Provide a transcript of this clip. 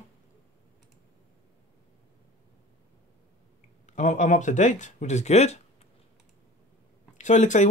I'm up to date, which is good. So it looks like.